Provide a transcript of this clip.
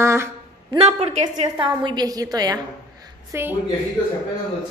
No, porque esto ya estaba muy viejito ya. No. Sí. Muy viejito, si apenas lo